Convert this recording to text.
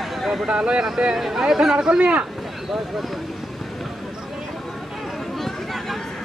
ᱵᱮᱴᱟ, ᱟᱞᱚᱭᱟ ᱱᱟᱛᱮ᱾ ᱟᱭ ᱛᱚ ᱱᱟᱲᱠᱚᱞ ᱢᱮᱭᱟ᱾